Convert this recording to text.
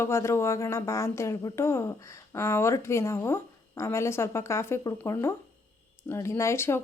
ಹೋಗಾದರೂ ಹೋಗೋಣ ಬಾ ಅಂತ ಹೇಳ್ಬಿಟ್ಟು ಹೊರಟ್ವಿ ನಾವು. ಆಮೇಲೆ ಸ್ವಲ್ಪ ಕಾಫಿ ಕುಡ್ಕೊಂಡು ನೋಡಿ ನೈಟ್ ಶೋ.